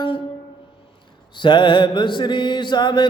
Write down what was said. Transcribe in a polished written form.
साहिब श्री सब।